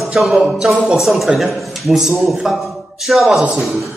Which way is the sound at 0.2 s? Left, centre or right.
Centre.